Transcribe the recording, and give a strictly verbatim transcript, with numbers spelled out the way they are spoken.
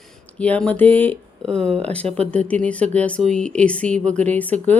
यामध्ये अशा पद्धतीने सगळ्या सोयी, ए सी वगैरे सगळं.